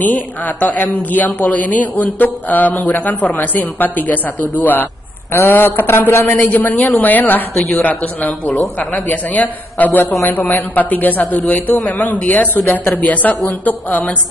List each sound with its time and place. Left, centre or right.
0.0 s a woman's voice: left
5.5 s a sound: left
6.4 s a woman's voice: left